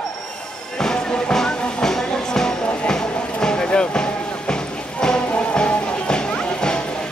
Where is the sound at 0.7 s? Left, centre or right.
Centre.